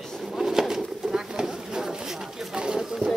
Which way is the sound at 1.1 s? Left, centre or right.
Centre.